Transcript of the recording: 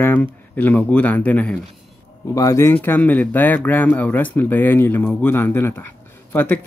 اللي موجود عندنا هنا، وبعدين كمل ال diagram أو الرسم البياني اللي موجود عندنا تحت. فهتكتب.